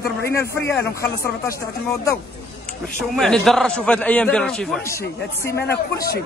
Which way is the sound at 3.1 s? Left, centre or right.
Centre.